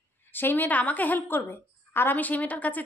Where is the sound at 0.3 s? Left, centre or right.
Left.